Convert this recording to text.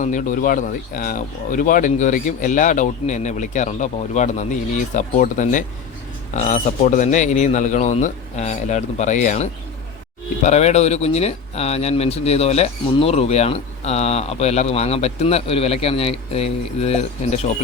നന്ദിയുണ്ട്, ഒരുപാട് നന്ദി. ഒരുപാട് എൻക്വയറിക്കും എല്ലാ ഡൗട്ടിനും എന്നെ വിളിക്കാറുണ്ട്. അപ്പോൾ ഒരുപാട് നന്ദി. ഇനി ഈ സപ്പോർട്ട് തന്നെ ഇനിയും നൽകണമെന്ന് എല്ലായിടത്തും പറയുകയാണ്. ഈ പറവയുടെ ഒരു കുഞ്ഞിന് ഞാൻ മെൻഷൻ ചെയ്ത പോലെ 300 രൂപയാണ്. അപ്പോൾ എല്ലാവർക്കും വാങ്ങാൻ പറ്റുന്ന ഒരു വിലയ്ക്കാണ് ഞാൻ ഇത് എന്റെ ഷോപ്പിൽ.